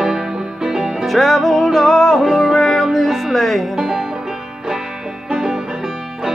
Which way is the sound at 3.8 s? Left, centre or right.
Centre.